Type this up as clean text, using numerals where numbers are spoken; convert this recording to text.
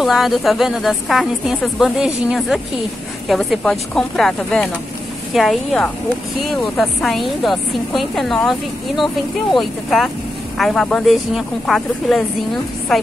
Do lado, tá vendo, das carnes, tem essas bandejinhas aqui, que aí você pode comprar, tá vendo? Que aí, ó, o quilo tá saindo, ó, R$ 59,98, tá? Aí uma bandejinha com 4 filezinhos sai.